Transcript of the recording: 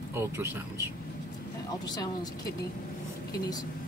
Ultrasounds. Ultrasounds, kidneys.